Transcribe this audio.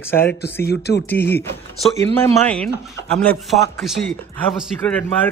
Excited to see you too, Teehee. So in my mind, I'm like, fuck, see, I have a secret admirer.